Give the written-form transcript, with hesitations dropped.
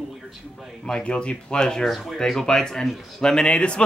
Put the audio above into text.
My guilty pleasure, bagel bites and lemonade. It's supposed